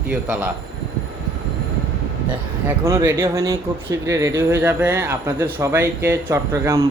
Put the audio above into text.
দ্বিতীয় তলা। এখনও রেডি হয়নি, খুব শীঘ্রই রেডি হয়ে যাবে। আপনাদের সবাইকে চট্টগ্রাম।